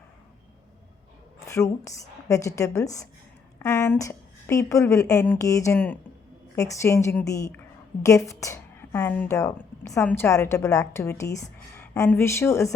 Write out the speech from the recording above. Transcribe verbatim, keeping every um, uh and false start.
Fruits, vegetables, and people will engage in exchanging the gift and uh, some charitable activities. And Vishu is.